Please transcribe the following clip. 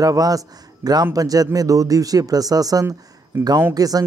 ग्राम पंचायत में 2 दिवसीय प्रशासन गांव के संग।